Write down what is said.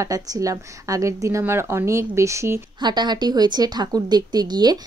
কাটাচ্ছিলাম। আগের দিন আমার অনেক বেশি হাঁটাহাঁটি হয়েছে ঠাকুর দেখতে গিয়ে।